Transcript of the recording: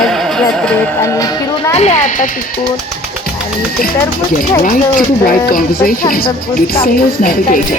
यात्रेत आणि फिरून आले आता तिकून आणि ते टरबूज Get right to the right conversations with Sales Navigator.